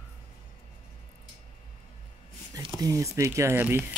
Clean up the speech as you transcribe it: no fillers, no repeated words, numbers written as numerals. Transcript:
देखते हैं इस पे क्या है अभी।